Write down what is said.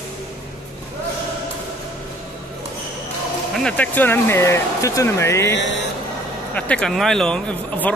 An attack chuan an hneh chu chu ni mai. Attack an ngai lo.